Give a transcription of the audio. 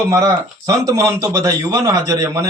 મારા સંત મહંતો બધા યુવાનો હાજર રહ્યા. મને.